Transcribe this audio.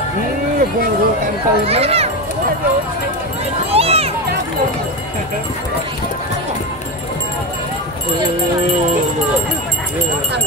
កំពុងរវល់កាន់កូនហ្នឹង។